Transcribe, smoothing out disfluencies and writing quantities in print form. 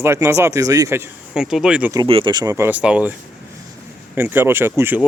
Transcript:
Здати назад і заїхати вон туди до труби, той, що ми переставили. Він, короче, кучу.